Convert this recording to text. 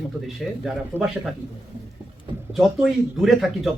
মতো দেশে যারা প্রবাসে থাকি, যতই দূরে থাকি, যত